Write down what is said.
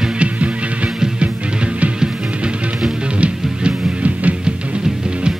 (no speech)